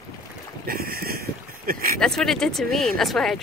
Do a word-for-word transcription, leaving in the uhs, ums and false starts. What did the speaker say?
That's what it did to me. That's why I